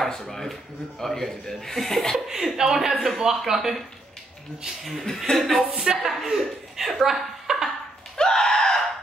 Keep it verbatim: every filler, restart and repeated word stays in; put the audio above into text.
Survive. Oh, you guys are dead. That one has a block on it. Right.